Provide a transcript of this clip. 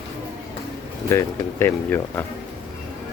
เดินกันเต็มอยู่อ่ะ